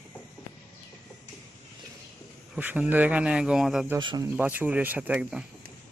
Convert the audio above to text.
খুব সুন্দর এখানে গোমাতার দর্শন, বাছুরের সাথে একদম।